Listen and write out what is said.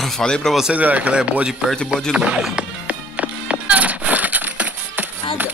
Falei pra vocês, galera, que ela é boa de perto e boa de longe.